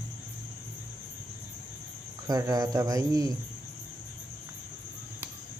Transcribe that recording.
कर रहा था भाई।